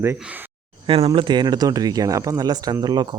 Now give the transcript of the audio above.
അങ്ങനെ നമ്മൾ തേനെടുത്തുകൊണ്ടിരിക്കുകയാണ്. അപ്പം നല്ല സ്ട്രെങ്തുള്ള.